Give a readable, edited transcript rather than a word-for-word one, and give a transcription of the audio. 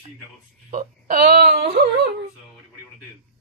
She knows. Oh. So what do you want to do?